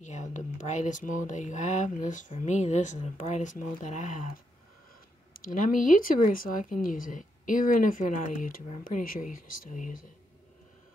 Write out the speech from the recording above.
You have the brightest mode that you have, and this, for me, this is the brightest mode that I have. And I'm a YouTuber, so I can use it. Even if you're not a YouTuber, I'm pretty sure you can still use it.